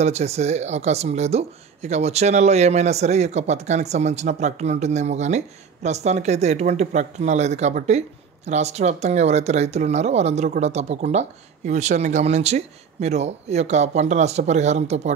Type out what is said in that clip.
చేసే అవకాశం లేదు. ఇక వచ్చే నెలలో ఏమైనా సరే ఈ యొక్క పథకానికి సంబంధించిన ప్రకటన ఉంటుందేమో కానీ ప్రస్తుతానికైతే ఎటువంటి ప్రకటన లేదు. కాబట్టి రాష్ట్ర వ్యాప్తంగా ఎవరైతే రైతులు ఉన్నారో వారందరూ కూడా తప్పకుండా ఈ విషయాన్ని గమనించి మీరు ఈ యొక్క పంట నష్టపరిహారంతో పాటు.